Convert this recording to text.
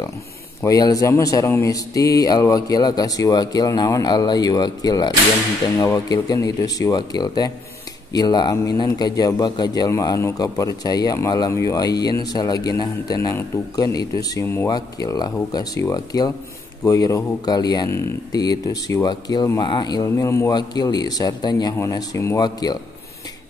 Wa yalzamu sareng misti al wakila ka si wakil naon alla yuwakila yen henteu ngawakilkeun itu si wakil teh illa aminan kajaba ka jalma anu kapercaya malam yuayyin salagina henteu nangtukeun itu si muwakil lahu ka si wakil goirohu kalian ti itu si wakil ma'a ilmil muwakili sarta nyahona si muwakil.